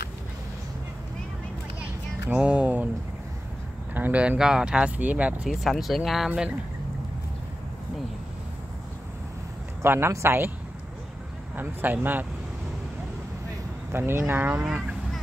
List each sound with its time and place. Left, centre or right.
2.2 s a sound: centre
3.9 s speech: right
5.5 s speech: centre
9.8 s speech: right
11.5 s speech: right
13.9 s speech: right